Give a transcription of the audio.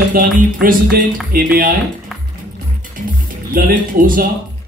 Chandani, President, MAI. Lalit Oza,